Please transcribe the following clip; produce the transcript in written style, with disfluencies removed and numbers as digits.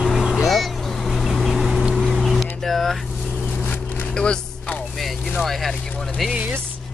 Yep. And it was, oh man, you know I had to get one of these.